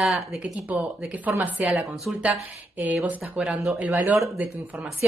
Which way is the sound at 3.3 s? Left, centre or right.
Right.